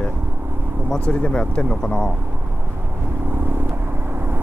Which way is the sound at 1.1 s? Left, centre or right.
Centre.